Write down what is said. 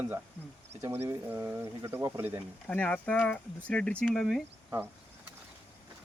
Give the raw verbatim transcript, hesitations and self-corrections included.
हम्म. त्याच्यामध्ये अं, हे घटक वापरले त्यांनी. आणि आता दुसऱ्या ड्रिचिंगला मी हा.